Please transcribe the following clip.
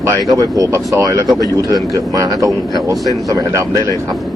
ไปก็ไปโผล่ปากซอยแล้วก็ไปยูเทิร์นเกือกม้าตรงแถวเส้นแสมดำได้เลยครับ